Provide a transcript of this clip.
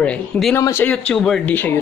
Eh. Hindi naman siya YouTuber, di siya.